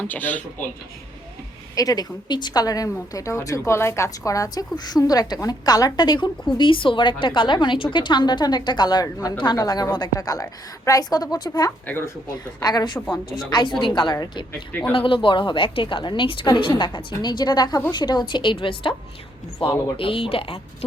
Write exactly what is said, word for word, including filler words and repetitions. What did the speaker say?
পঞ্চাশ। তেরোশো পঞ্চাশ। এটা দেখুন, পিচ কালারের মতো, এটা হচ্ছে খাদির উপরে। গলায় কাজ করা আছে, খুব সুন্দর একটা, মানে কালারটা দেখুন খুবই সোভার একটা কালার, মানে চোখে ঠান্ডা ঠান্ডা একটা কালার, মানে ঠান্ডা লাগার মতো একটা কালার। প্রাইস কত পড়ছে ভাইয়া? এগারোশো পঞ্চাশ। এগারোশো পঞ্চাশ, আইসুদিং কালার আর কি। একটাই। ওনাগুলো বড় হবে, একটাই colour. Next collection দেখাচ্ছি। নেক্সট যেটা দেখাবো সেটা হচ্ছে এই ড্রেসটা। ওয়াও, এইটা এত।